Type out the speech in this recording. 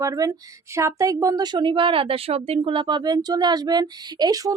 পারবেন। সাপ্তাহিক বন্ধ শনিবার, আদার সব দিন খোলা পাবেন। চলে আসবেন এই।